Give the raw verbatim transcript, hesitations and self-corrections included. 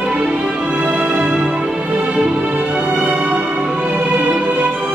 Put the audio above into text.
(no speech)